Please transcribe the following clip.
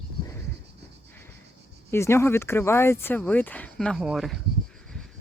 І з нього відкривається вид на гори.